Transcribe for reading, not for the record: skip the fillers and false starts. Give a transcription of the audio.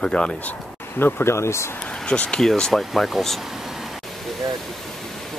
Paganis. No Paganis, just Kias like Michael's.